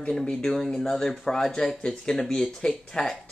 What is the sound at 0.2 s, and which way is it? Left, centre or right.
Speech, left.